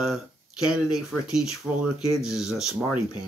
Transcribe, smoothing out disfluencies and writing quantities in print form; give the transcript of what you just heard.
Candidate for a teacher for older kids is a smarty pants.